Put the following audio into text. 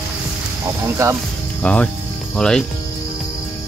Một ăn cơm. Rồi, có lý.